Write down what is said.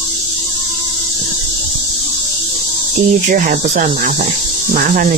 第一只还不算麻烦，麻烦的。